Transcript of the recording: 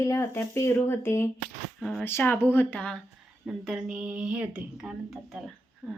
दिल्या होत्या, पेरू होते, शाबू होता, नंतरने हे होते, काय म्हणतात त्याला?